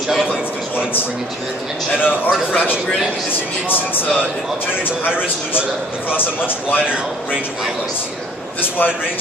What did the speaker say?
Wavelength components. And our diffraction grating is unique since it generates a high resolution across a much wider range of wavelengths. This wide range